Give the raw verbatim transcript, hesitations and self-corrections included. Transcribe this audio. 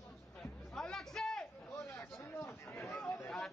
Άλλαξε!